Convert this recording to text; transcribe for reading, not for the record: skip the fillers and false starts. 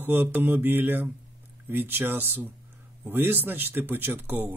Автомобіля від часу, визначте початкову.